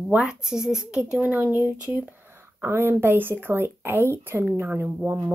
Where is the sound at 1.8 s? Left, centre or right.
Centre.